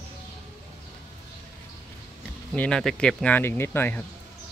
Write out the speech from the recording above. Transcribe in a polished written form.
นี่น่าจะเก็บงานอีกนิดหน่อยครับ